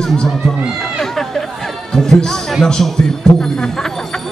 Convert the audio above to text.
Nous entendre, qu'on puisse la chanter pour lui.